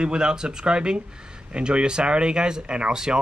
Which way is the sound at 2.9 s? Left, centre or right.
Right.